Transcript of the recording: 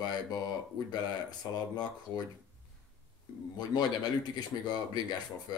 Bajba úgy bele szaladnak, hogy majdnem elütik, és még a bringás van föl.